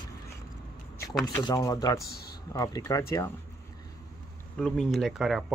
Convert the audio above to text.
Cum să downloadați aplicația, luminile care apar.